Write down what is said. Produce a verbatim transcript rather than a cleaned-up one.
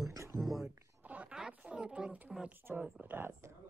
Too much. I actually bring too much joy for that.